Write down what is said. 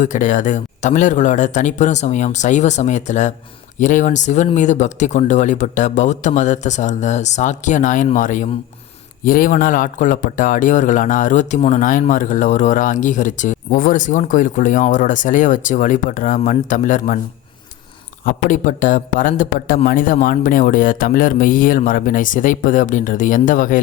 கிடையாது. தமிழர்களோட தனிப்பெரும் சமயம் சைவ சமயத்தில் இறைவன் சிவன் மீது பக்தி கொண்டு வழிபட்ட பௌத்த மதத்தை சார்ந்த சாக்கிய நாயன்மாரையும் இறைவனால் ஆட்கொள்ளப்பட்ட அடியவர்களான 63 நாயன்மார்களில் ஒருவராக அங்கீகரித்து ஒவ்வொரு சிவன் கோயிலுக்குள்ளேயும் அவரோட சிலையை வச்சு வழிபடுற மண் தமிழர் மண். அப்படிப்பட்ட பரந்துபட்ட மனித மாண்பினை உடைய தமிழர் மெய்யியல் மரபினை சிதைப்பது அப்படின்றது எந்த வகையில்